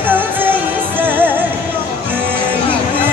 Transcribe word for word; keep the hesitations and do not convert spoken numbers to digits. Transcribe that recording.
精神。